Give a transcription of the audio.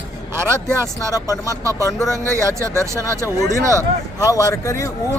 आराध्य असणारा परमात्मा पांडुरंग याच्या दर्शनाच्या ओढीनं हा वारकरी ऊन.